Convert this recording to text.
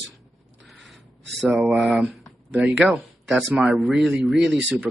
So there you go. That's my really, really super